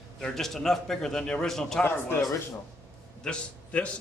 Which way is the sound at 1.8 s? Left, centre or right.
Left.